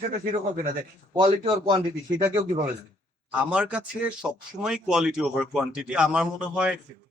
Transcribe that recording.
বিষয়টা সেরকম কিনা যে quality or quantity, সেটাকেও কিভাবে দেখেন? আমার কাছে সবসময় quality over quantity. আমার মনে হয়।